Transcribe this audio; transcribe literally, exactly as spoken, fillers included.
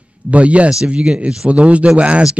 But yes, if you can, it's for those that were asking.